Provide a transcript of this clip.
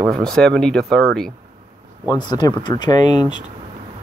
It went from 70 to 30. Once the temperature changed.